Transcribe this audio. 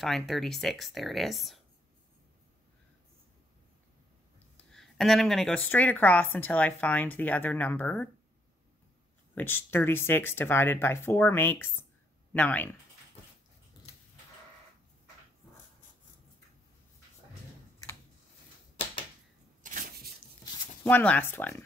Find 36, there it is. And then I'm going to go straight across until I find the other number, which 36 divided by 4 makes 9. One last one.